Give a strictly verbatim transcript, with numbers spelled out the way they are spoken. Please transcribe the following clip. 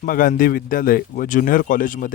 महात्मा गांधी विद्यालय व ज्युनियर कॉलेजमध्ये.